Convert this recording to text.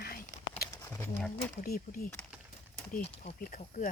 โอ้ย พอดี พอดี พอดี เข้าพริกเข้าเกลือ